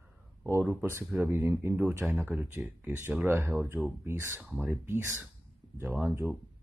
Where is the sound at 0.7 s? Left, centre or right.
Right.